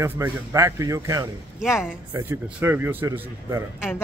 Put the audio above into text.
Information back to your county. Yes. That you can serve your citizens better. And